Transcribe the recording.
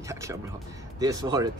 Jäkla bra. Det är svaret.